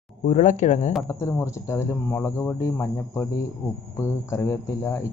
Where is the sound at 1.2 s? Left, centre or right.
Centre.